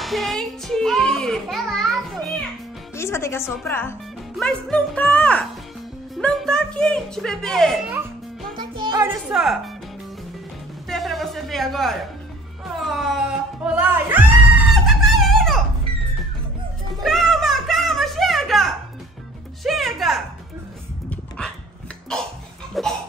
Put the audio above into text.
Quente! É gelado. Isso vai ter que assoprar. Mas não tá! Não tá quente, bebê! É, não tá quente. Olha só. Vê pra você ver agora. Oh, olá! Ah, tá caindo! Calma, calma, chega! Chega!